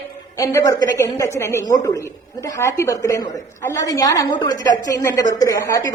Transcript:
എന്റെ ബർത്ത്ഡേക്ക് എന്റെ അച്ഛൻ എന്നെ ഇങ്ങോട്ട് വിളിക്കും, എന്നിട്ട് ഹാപ്പി ബർത്ത്ഡേ എന്ന് പറയും. അല്ലാതെ ഞാൻ അങ്ങോട്ട് വിളിച്ചിട്ട് അച്ഛൻ ഇന്ന് എന്റെ ബർത്ത്ഡേ ഹാപ്പി.